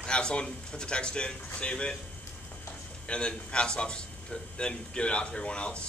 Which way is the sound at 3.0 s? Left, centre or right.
Left.